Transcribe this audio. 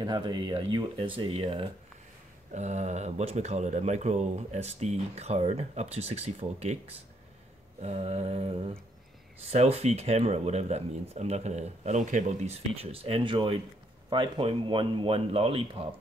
Can have a whatchamacallit, a micro SD card up to 64 gigs. Selfie camera, whatever that means. I don't care about these features. Android 5.11 Lollipop.